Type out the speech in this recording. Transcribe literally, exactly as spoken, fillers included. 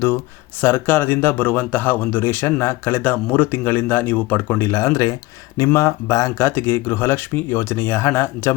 ಸರ್ಕಾರದಿಂದ ಬರುವಂತಹ ಒಂದು ರೇಷನ್ನ ಕಳೆದ ಮೂರು ತಿಂಗಳಿಂದ ನೀವು ಪಡ್ಕೊಂಡಿಲ್ಲ ಅಂದರೆ ನಿಮ್ಮ ಬ್ಯಾಂಕ್ ಖಾತೆಗೆ ಗೃಹಲಕ್ಷ್ಮಿ ಯೋಜನೆಯ ಹಣ ಜಮಾ.